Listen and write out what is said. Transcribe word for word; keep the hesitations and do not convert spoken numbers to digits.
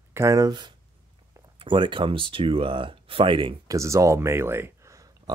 kind of, when it comes to uh, fighting, because it's all melee.